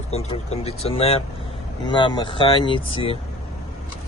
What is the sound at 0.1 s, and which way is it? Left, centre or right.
Speech, left.